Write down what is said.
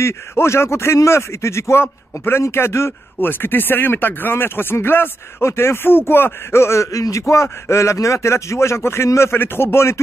Oh, j'ai rencontré une meuf. Il te dit quoi? On peut la niquer à deux. Oh, est-ce que t'es sérieux? Mais ta grand-mère, tu crois que c'est une glace? Oh, t'es un fou ou quoi? Il me dit quoi? La vie de ma mère, t'es là, tu dis ouais, j'ai rencontré une meuf, elle est trop bonne et tout.